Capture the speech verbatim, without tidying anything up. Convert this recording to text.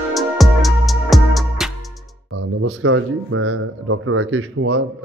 नमस्कार जी, मैं डॉक्टर राकेश कुमार।